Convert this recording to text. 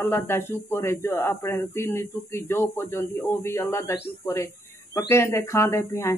اللہ دا شکر ہے، جو اپݨے تینی تکی جو کجھ ہوندی، او وی اللہ دا شکر ہے، پکیندے کھاندے پئے ہیں۔